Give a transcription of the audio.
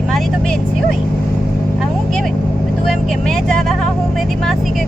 મારી તો બેન છે હોય. આ હું કે તું એમ કે मैं जा रहा हूँ मेरी मासी के.